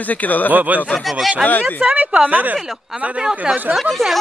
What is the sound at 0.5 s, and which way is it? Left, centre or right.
Speech, right.